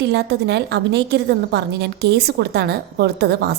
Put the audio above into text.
ഇല്ലാത്തതിനാൽ അഭിനയിക്കരുതെന്ന് പറഞ്ഞ് ഞാൻ കേസ് കൊടുത്തത്.